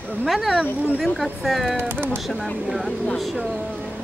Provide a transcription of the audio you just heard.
В мене блондинка — це вимушена міра, тому що